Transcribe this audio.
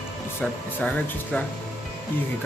Il s'arrête juste là, il regarde.